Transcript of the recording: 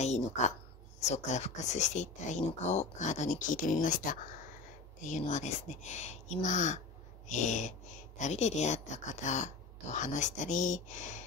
いいのか、そこから復活していったらいいのかをカードに聞いてみました。っていうのはですね、今、旅で出会った方と話したり、